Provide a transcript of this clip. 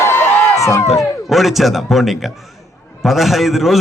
సంతోషం, ఓడిచ్చేద్దాం పోండి. ఇంకా 15 రోజులు.